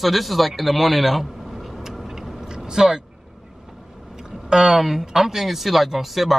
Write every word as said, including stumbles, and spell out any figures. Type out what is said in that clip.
So this is like in the morning now. So like, um, I'm thinking she like gonna sit by.